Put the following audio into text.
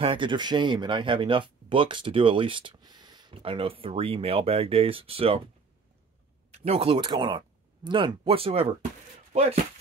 Package of shame, and I have enough books to do at least, I don't know, 3 mailbag days. So, no clue what's going on. None whatsoever. But